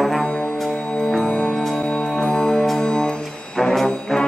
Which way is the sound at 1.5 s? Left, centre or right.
Centre.